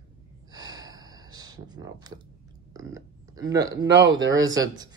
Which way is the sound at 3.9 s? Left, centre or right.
Right.